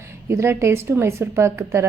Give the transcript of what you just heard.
ಇದರ ಟೇಸ್ಟು ಮೈಸೂರು ಪಾಕ್ ಥರ.